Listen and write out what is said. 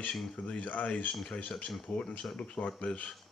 For these A's, in case that's important. So it looks like there's